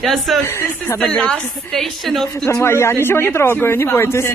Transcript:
Yeah, so this is the last station of the tour. Я ничего не трогаю, не бойтесь.